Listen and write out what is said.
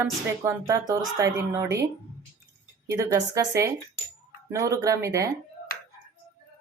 ಬೇಕು ಅಂತ ತೋರಿಸ್ತಾ ಇದ್ದೀನಿ ನೋಡಿ. ಇದು ಗಸಗಸೆ 100 ಗ್ರಾಮ್ ಇದೆ.